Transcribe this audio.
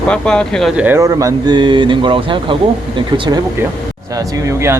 빡빡 해가지고 에러를 만드는 거라고 생각하고 일단 교체를 해볼게요. 자, 지금 여기.